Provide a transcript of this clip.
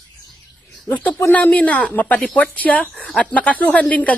Gusto po namin na mapadeport siya at makasuhan din.